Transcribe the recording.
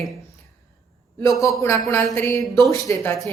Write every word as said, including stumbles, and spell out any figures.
लोक कुणाकुणाला तरी दोष देतात.